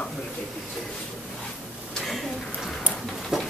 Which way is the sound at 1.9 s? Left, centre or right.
Centre.